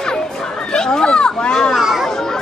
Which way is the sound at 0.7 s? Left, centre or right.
Centre.